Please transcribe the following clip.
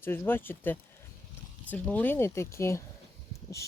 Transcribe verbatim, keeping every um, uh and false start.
Ось бачите, цибулини такі.